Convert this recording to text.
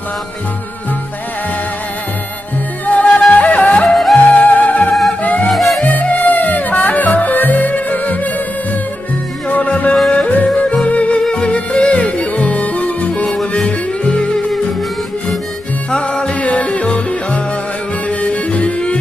มาเป็นแฟน